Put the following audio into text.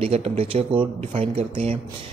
का टेम्परेचर को डिफाइन करते हैं।